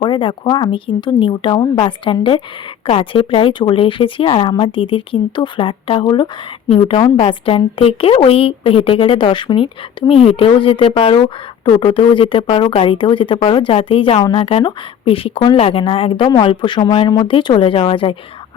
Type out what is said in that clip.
পরে দেখো আমি কিন্তু নিউ টাউন বাস স্ট্যান্ডের কাছে প্রায় চলে এসেছি। আর আমার দিদির কিন্তু ফ্ল্যাটটা হলো new town bus stand থেকে ওই হেঁটে গেলে 10 মিনিট। তুমি হেঁটেও যেতে পারো, টোটোতেও যেতে পারো, গাড়িতেও যেতে পারো, যাতেই যাও না কেন বেশিক্ষণ লাগে না, একদম অল্প সময়ের মধ্যেই চলে যাওয়া যায়।